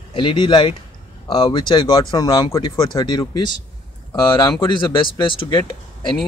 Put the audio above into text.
LED light, which I got from Ramkoti for 30 rupees. Ramkoti is the best place to get any